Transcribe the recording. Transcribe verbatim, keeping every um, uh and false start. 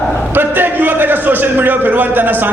प्रत्येक युवकाच्या सोशल मीडियावर फिरवा आणि त्यांना सांगा.